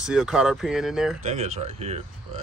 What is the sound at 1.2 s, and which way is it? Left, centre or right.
Speech, centre.